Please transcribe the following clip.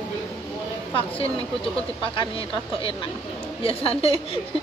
Vaksin ning bojoku dipakani rada enak. Biasane.